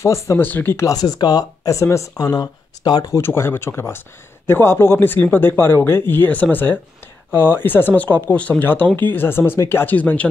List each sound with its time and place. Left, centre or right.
0.0 s speech: left
0.4 s speech: left
0.8 s speech: left
2.3 s speech: left
3.1 s speech: left